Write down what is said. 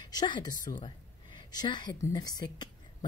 شاهد الصورة، شاهد نفسك.